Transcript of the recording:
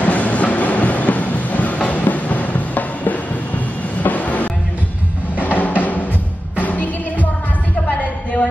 Sedikit informasi kepada Dewan.